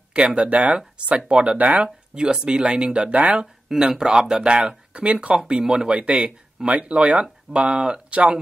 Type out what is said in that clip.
គែមដដែលសាច់ពណ៌ដដែល USB Lightning ដដែលនិងប្រអប់ដដែលគ្មានខុសពីមុនអ្វីទេ។មិនលយអត់?បើចង់។